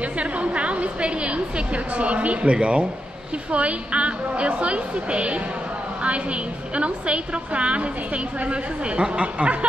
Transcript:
Eu quero contar uma experiência que eu tive. Legal. Que foi eu solicitei. Ai, gente, eu não sei trocar a resistência do meu chuveiro.